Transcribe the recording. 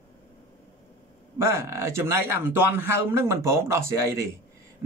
បាទ ចំណែកអាមិនទាន់ហើមហ្នឹងមិនព្រមដោះស្រាយទេ។